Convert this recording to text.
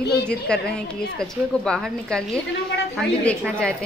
लोग जिद कर रहे हैं कि इस कछुए को बाहर निकालिए, हम भी देखना चाहते हैं।